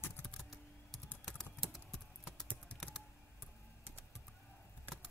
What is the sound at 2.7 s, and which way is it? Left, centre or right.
Typing, left.